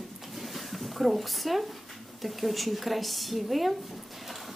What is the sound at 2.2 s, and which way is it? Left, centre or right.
A woman's voice, centre.